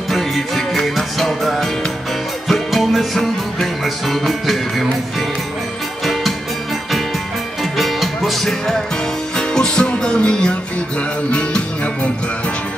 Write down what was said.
E fiquei na saudade. Foi começando bem, mas tudo teve um fim. Você é o som da minha vida, minha vontade.